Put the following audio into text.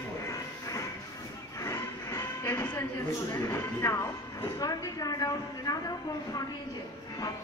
Ladies and gentlemen, now proudly turned out another full contingent of